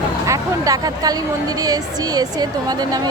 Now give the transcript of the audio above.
এখন ডাকাত কালী মন্দিরে এসেছি, এসে তোমাদের নামে।